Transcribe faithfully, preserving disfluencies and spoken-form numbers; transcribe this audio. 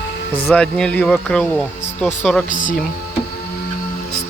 Заднє ліве крило сто сорок сім.